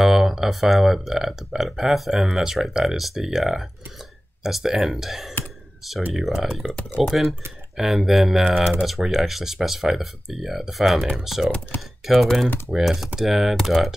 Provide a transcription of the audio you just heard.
A file at a path, and that's right, that is the that's the end. So you go to open, and then that's where you actually specify the file name. So Kelvin with dad.